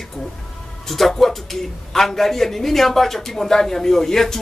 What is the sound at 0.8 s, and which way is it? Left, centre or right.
A man's voice, centre.